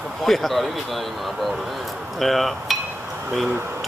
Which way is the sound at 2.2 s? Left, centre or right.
Centre.